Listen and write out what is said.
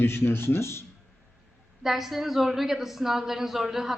Düşünürsünüz? Derslerin zorluğu ya da sınavların zorluğu.